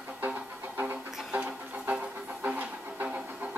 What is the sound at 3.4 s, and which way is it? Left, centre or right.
Music, right.